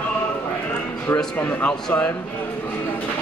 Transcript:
Crisp on the outside.